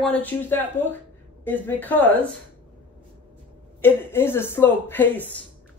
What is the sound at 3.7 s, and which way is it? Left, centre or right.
Speech, centre.